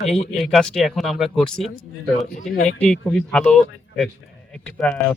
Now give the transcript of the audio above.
এই কাজটি এখন আমরা করছি। তো এটি একটি খুবই ভালো একটি।